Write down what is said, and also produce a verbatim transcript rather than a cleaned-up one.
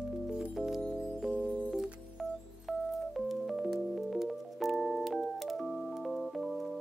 (no speech)